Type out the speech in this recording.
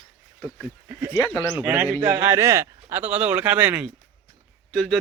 તો ક્યાં કલર લુગડા પહેરી? અરે, આ તો કદો ઓળખાતા નહીં. જો.